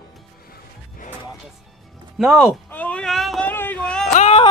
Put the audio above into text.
No! Oh my god, oh my god!